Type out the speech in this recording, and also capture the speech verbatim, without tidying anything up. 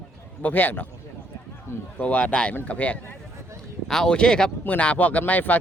บ่แพงดอก อืมเพราะว่าได้มันก็แพง เอาโอเคครับมื้อหน้าพอกันไหมฝาก